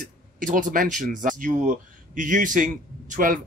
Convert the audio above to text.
It also mentions that you're using 12